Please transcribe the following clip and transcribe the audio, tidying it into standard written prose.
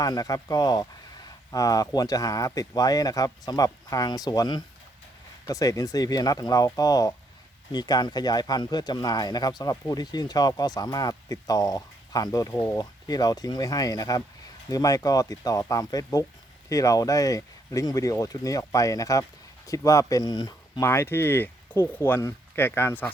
านนะครับ ก็ ควรจะหาติดไว้นะครับสำหรับทางสวน เกษตรอินทรีย์พีนัทของเราก็ มีการขยายพันธุ์เพื่อจำหน่ายนะครับสำหรับผู้ที่ชื่นชอบก็สามารถติดต่อผ่านเบอร์โทรที่เราทิ้งไว้ให้นะครับ หรือไม่ก็ติดต่อตาม Facebook ที่เราได้ลิงก์วิดีโอชุดนี้ออกไปนะครับ คิดว่าเป็นไม้ที่คู่ควรแก่การสะ